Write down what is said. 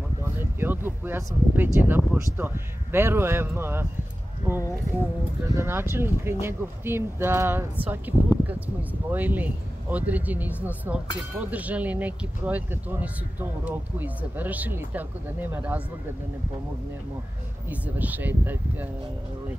Doneti odluku. Ja sam ubeđena, pošto verujem u gradonačelnika i njegov tim, da svaki put kad smo izdvojili određeni iznos novca i podržali neki projekat, oni su to u roku i završili, tako da nema razloga da ne pomognemo i završetak.